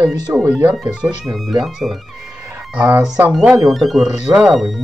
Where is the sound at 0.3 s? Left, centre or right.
Right.